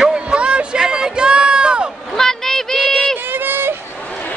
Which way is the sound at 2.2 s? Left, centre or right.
Centre.